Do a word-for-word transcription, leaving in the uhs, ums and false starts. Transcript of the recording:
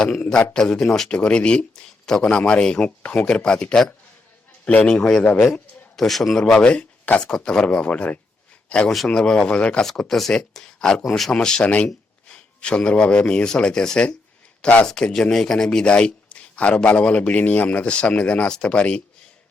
দাঁতটা যদি নষ্ট করে দিই, তখন আমার এই হুক হুকের পাতিটা প্ল্যানিং হয়ে যাবে। তো সুন্দরভাবে কাজ করতে পারবে অপারেটরে। এখন সুন্দরভাবে অপারেটর কাজ করতেছে, আর কোনো সমস্যা নেই, সুন্দরভাবে মেশিন চালাইতেছে। তো আজকের জন্য এখানে বিদায়। আরও ভালো ভালো ভিডিও নিয়ে আপনাদের সামনে যেন আসতে পারি।